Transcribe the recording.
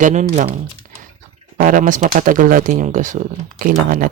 Ganun lang. Para mas mapatagal natin yung gasol, kailangan natin.